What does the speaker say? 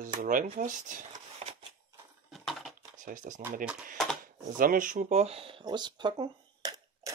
So reinpasst. Das heißt, das nochmal den Sammelschuber auspacken.